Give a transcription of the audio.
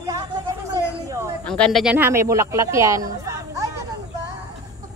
Ang ganda niyan ha, may bulaklak yan. Ay, ganun ba?